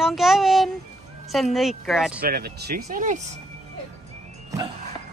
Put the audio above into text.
On going. It's in the grid. It's a bit of a cheese, isn't it?